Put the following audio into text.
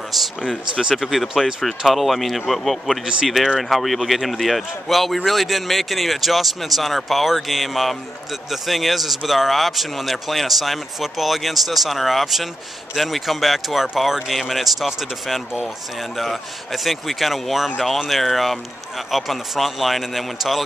Us. Specifically the plays for Tuttle, I mean, what did you see there, and how were you able to get him to the edge? Well, we really didn't make any adjustments on our power game. The thing is with our option, when they're playing assignment football against us on our option, then we come back to our power game, and it's tough to defend both. And I think we kind of wore them down there up on the front line, and then when Tuttle